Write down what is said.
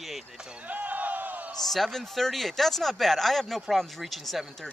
They told me. 738. That's not bad. I have no problems reaching 738.